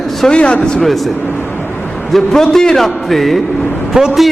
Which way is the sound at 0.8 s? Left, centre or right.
Centre.